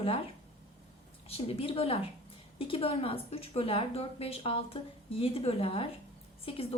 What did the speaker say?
Böler. Şimdi 1 böler, 2 bölmez, 3 böler, 4, 5, 6, 7 böler, 8,